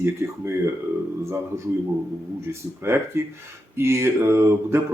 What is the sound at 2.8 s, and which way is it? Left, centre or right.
Speech, right.